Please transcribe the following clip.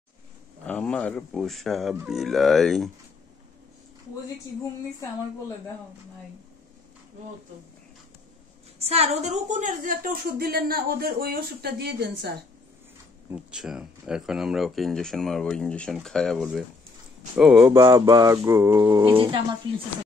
আমার পোষা বিলাই। ও যে কি ঘুম নিছে আমার কোলে, দেখো নাই। ও তো স্যার, ওদের উকুনের যে একটা ওষুধ দিলেন না, ওদের ওই ওষুধটা দিয়ে দেন স্যার। আচ্ছা, এখন আমরা ওকে ইঞ্জেকশন মারবো, ইঞ্জেকশন খায়া বলবে ও বাবা গো। এই যেটা আমার প্রিন্সেস।